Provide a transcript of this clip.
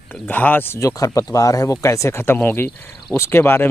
घास जो खरपतवार है वो कैसे ख़त्म होगी, उसके बारे।